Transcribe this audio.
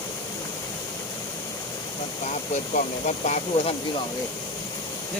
วัดป่าเปิดกล้องเนี่ยวัดป่าผู้ท่านพี่น้องเลย